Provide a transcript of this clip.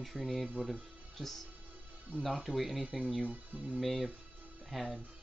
Trunade would have just knocked away anything you may have had.